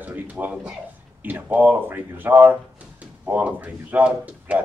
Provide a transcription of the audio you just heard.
Or equal in a ball of radius r, ball of radius r.